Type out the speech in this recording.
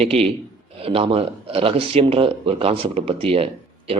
இன்னைக்கு நாம் ரகசியம்ன்ற ஒரு கான்செப்டை பற்றிய.